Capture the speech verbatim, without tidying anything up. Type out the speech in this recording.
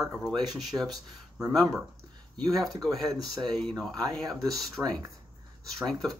Of relationships. Remember, you have to go ahead and say, you know, I have this strength, strength of